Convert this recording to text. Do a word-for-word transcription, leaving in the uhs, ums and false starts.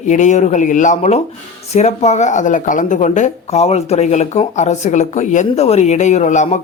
இடையூறுகள் இல்லாமலும் சிறப்பாக அதில் கலந்து கொண்டு காவல்துறைகளுக்கும் அரசுகளுக்கும் எந்த ஒரு இடையூறு இல்லாமல்.